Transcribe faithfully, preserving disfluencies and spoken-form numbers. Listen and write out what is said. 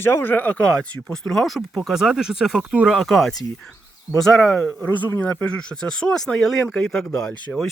Взяв вже акацію, постругав, щоб показати, що це фактура акації. Бо зараз розумні напишуть, що це сосна, ялинка і так далі. Ось.